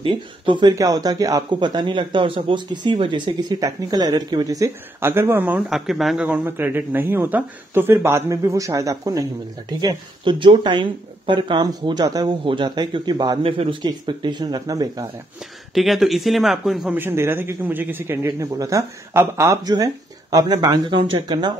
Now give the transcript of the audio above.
तो फिर क्या होता है कि आपको पता नहीं लगता, और सपोज किसी वजह से, किसी टेक्निकल एरर की वजह से अगर वो अमाउंट आपके बैंक अकाउंट में क्रेडिट नहीं होता तो फिर बाद में भी वो शायद आपको नहीं मिलता, ठीक है। तो जो टाइम पर काम हो जाता है वो हो जाता है, क्योंकि बाद में फिर उसकी एक्सपेक्टेशन रखना बेकार है, ठीक है। तो इसीलिए मैं आपको इन्फॉर्मेशन दे रहा था, क्योंकि मुझे किसी कैंडिडेट ने बोला था। अब आप जो है अपना bank account check करना।